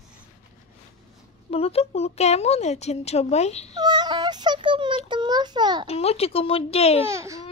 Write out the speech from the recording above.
বলো তো, বলো কেমন আছেন সবাই? মুচি কুমুজে।